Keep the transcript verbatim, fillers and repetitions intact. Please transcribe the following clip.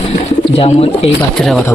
যেমন এই বাচ্চাটার কথা।